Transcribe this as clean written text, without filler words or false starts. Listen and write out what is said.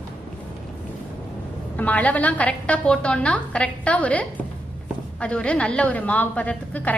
நம்ம அளவெல்லாம் கரெக்டாக போட்டோம்னா கரெக்டாக அது ஒரு நல்ல ஒரு மாவு பதத்துக்கு.